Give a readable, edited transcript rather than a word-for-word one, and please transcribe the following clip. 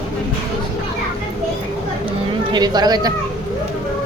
Heavy ಬರಾಗೈತೆ.